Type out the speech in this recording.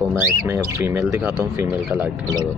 तो मैं इसमें अब फीमेल दिखाता हूँ, फीमेल का लाइट कलर होता है।